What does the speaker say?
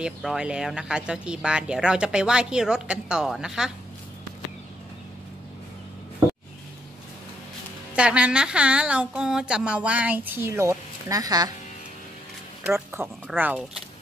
รียบร้อยแล้วนะคะ เจ้าที่บ้านเดี๋ยวเราจะไปไหว้ที่รถกันต่อนะคะ จากนั้นนะคะเราก็จะมาไหว้ที่รถนะคะ รถของเรา